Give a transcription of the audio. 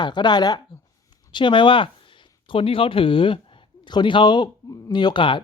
ก็ได้แล้ว เชื่อไหมว่า คนที่เขาถือ คนที่เขามีโอกาส